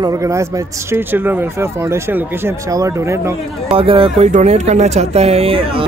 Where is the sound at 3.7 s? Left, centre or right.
Right.